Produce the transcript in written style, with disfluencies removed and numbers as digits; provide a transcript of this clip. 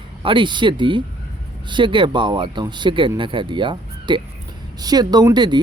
အဲ့ဒီ8ဒီ8ကပါဝါ3 8ကနက္ခတ်ဒီက1 8 3 1ဒီ။